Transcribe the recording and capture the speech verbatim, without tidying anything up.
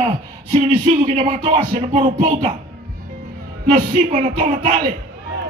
Singa ni sudu kina makatawase na boro pauta. Na siba na tola tale.